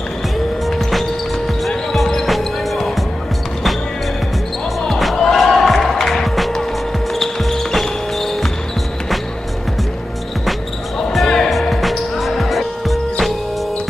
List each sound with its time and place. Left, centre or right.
0.7 s music: centre
1.9 s basketball bounce: centre
4.8 s music: centre
11.0 s music: centre